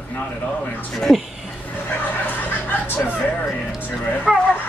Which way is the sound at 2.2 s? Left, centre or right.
Left.